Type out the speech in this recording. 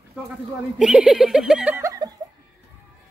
ᱛᱚ ᱜᱟᱛᱮ ᱠᱚ, ᱟᱹᱞᱤᱧ ᱛᱤᱸᱜᱩ।